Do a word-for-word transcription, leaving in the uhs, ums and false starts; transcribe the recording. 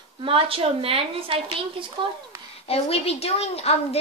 Macho Madness, I think it's called. And we be doing um.